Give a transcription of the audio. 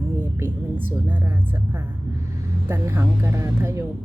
เย ปิวิงสุ นราสภา ตัณหังกราทโย